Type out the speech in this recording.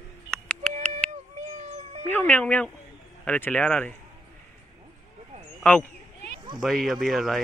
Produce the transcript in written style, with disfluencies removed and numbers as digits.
म्याऊं म्याऊं म्याऊं। अरे चले यार, अरे आओ भाई। अभी।